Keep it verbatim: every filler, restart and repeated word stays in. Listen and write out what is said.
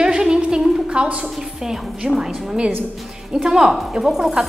Gergelim que tem muito cálcio e ferro, demais, não é mesmo? Então, ó, eu vou colocar